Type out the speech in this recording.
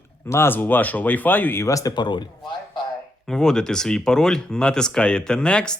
Назву вашого Wi-Fi і ввести пароль. Вводите свій пароль, натискаєте Next.